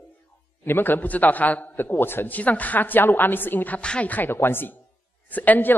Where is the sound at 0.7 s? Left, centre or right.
Left.